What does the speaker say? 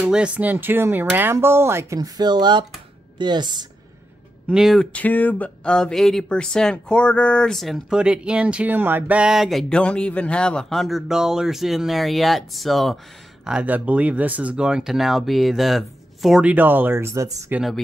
Listening to me ramble, I can fill up this new tube of 80% quarters and put it into my bag. I don't even have $100 in there yet, so I believe this is going to now be the $40 that's going to be